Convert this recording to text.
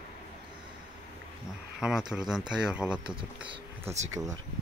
Hamma turidan tayyor holatda turibdi mototsikllar.